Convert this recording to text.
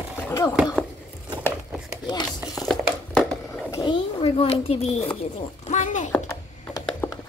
Go, go. Yes. Okay, we're going to be using my leg.